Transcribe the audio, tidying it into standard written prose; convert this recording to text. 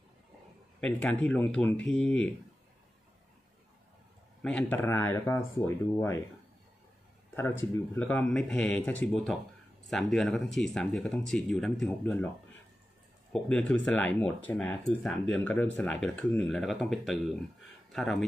เป็นการที่ลงทุนที่ ไม่อันตรายแล้วก็สวยด้วย ถ้าเราฉีดอยู่แล้วก็ไม่แพงถ้าฉีดโบท็อกซ์3 เดือนเราก็ต้องฉีด3 เดือนก็ต้องฉีดอยู่ได้ไม่ถึง6 เดือนหรอก6 เดือนคือสลายหมดใช่ไหมคือ3 เดือนก็เริ่มสลายไปละครึ่งหนึ่งแล้วเราก็ต้องไปเติม ถ้าเราไม่